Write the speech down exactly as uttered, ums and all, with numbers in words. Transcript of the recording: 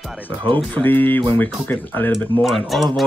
So hopefully when we cook it a little bit more in olive oil,